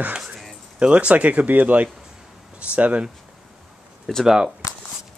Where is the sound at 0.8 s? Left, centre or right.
Right.